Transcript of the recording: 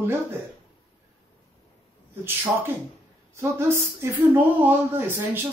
Live there. It's shocking. So this, if you know all the essential